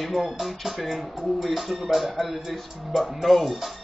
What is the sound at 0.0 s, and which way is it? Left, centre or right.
Speech, centre.